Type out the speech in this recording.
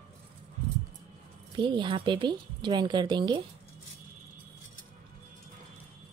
फिर यहाँ पे भी ज्वाइन कर देंगे।